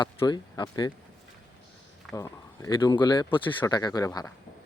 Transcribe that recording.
মাত্রই আপনি এই রুমগুলো 2500 টাকা করে ভাড়া।